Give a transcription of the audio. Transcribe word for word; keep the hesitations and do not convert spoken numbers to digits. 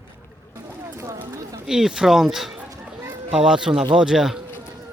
I front Pałacu na Wodzie.